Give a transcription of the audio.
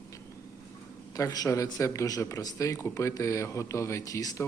Так що рецепт дуже простий: купити готове тісто.